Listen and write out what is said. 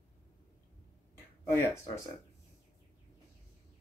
Oh yeah, Starset.